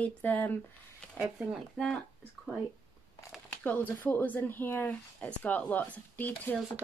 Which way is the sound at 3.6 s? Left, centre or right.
Left.